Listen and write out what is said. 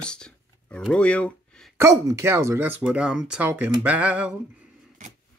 Arroyo, Colton Cowser, that's what I'm talking about.